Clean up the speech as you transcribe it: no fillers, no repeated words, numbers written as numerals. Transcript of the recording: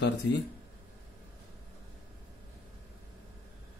थी।